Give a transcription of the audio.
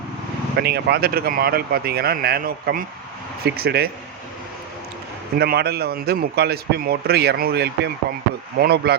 இப்போ நீங்கள் பார்த்துட்டு இருக்க மாடல் பார்த்தீங்கன்னா nano come fixed. இந்த மாடலில் வந்து 3/4 HP motor, 200 LPM pump, mono block.